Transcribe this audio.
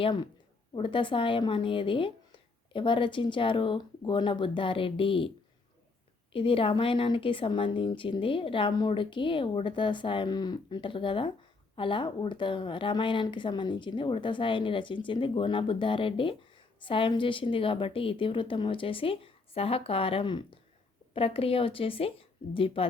ఉడత సాయం అనేది ఎవరు రచించారు? గోన బుద్ధారెడ్డి. ఇది రామాయణానికి సంబంధించింది. రాముడికి ఉడత సాయం అంటారు కదా, అలా రామాయణానికి సంబంధించింది. ఉడత సాయాన్ని రచించింది గోన బుద్ధారెడ్డి. సాయం చేసింది కాబట్టి ఇతివృత్తం వచ్చేసి సహకారం. ప్రక్రియ వచ్చేసి ద్విపద.